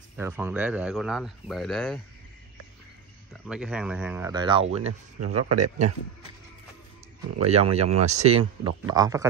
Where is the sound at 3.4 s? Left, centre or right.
Centre.